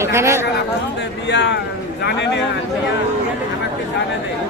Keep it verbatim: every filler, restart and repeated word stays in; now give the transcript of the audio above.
এখানে। দিয়া জানে না, আমাকে জানে।